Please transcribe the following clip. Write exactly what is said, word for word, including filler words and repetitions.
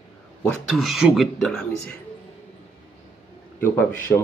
W ap toujou ret dans la misère. E ou pap janm.